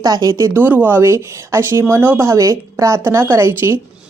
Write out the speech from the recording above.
आहे ते दूर व्हावे अशी मनोभावे प्रार्थना करायची.